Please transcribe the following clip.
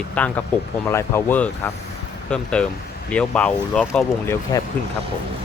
ติดตั้งกระปุกพวงมาลัย power ครับ เพิ่มเติมเลี้ยวเบาแล้วก็วงเลี้ยวแคบขึ้นครับผม